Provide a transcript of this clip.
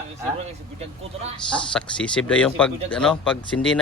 Successive daw yung pag ano, pag sindi.